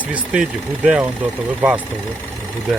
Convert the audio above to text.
Свістить, гуде, он до то вебасто гуде.